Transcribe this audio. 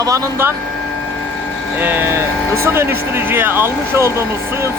Tabanından ısı dönüştürücüye almış olduğumuz suyun